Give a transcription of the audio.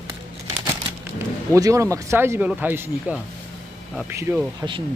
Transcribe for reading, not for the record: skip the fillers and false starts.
오징어는 막 사이즈별로 다 있으니까 필요하신.